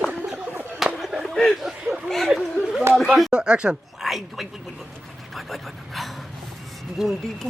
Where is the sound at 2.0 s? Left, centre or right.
Centre.